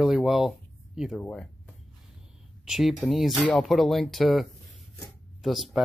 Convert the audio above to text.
Really well either way. Cheap and easy. I'll put a link to this.